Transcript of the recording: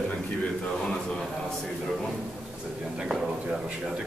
Egyetlen kivétel van, ez a Sea Dragon, ez egy ilyen tenger alatt járós játék.